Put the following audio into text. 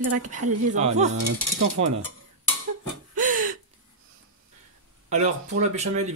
راك بحال les enfants. Ah, Un petit enfant là. Alors pour la béchamel, il